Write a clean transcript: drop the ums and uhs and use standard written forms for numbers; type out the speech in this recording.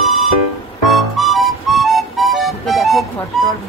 ঢুকে দেখো ঘরটর।